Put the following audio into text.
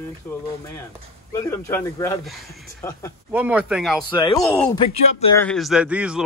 Into a little man. Look at him trying to grab that. One more thing I'll say, oh, picked you up there, is that these little